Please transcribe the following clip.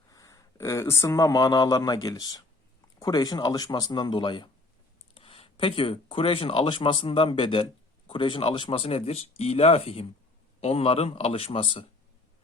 Isınma manalarına gelir. Kureyş'in alışmasından dolayı. Peki Kureyş'in alışmasından bedel, Kureyş'in alışması nedir? İlafihim, onların alışması.